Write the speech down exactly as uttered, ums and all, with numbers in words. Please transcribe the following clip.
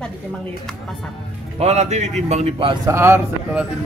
Ditimbang di pasar. Oh, nanti ditimbang di pasar, setelah timbang.